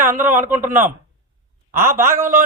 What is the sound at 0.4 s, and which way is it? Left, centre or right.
Speech, centre.